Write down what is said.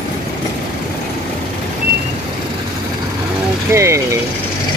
Okay.